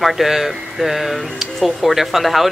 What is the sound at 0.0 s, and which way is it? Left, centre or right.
Speech, centre.